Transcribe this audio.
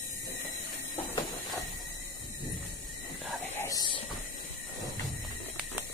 Grabe guys.